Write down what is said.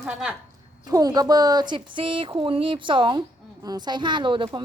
ถุงกระเบอร์14 คูณ 22ใส่5 โลเดี๋ยวพ่อ